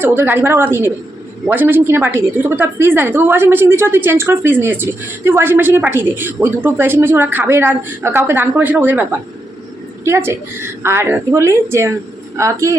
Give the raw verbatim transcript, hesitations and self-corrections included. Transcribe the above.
ওদের গাড়ি ভাড়া ওরা দিয়ে নেবে। ওয়াশিং মেশিন কিনে পাঠিয়ে দে। তুই তোকে তো ফ্রিজ দেয়নি, তোকে ওয়াশিং মেশিন দিচ্ছ, তুই চেঞ্জ করে ফ্রিজ নিয়ে এসেছিস, তুই ওয়াশিং মেশিনে পাঠিয়ে দে। ওই দুটো ওয়াশিং মেশিন ওরা খাবে না কাউকে দান করবে সেটা ওদের ব্যাপার, ঠিক আছে? আর কী বললি যে কি?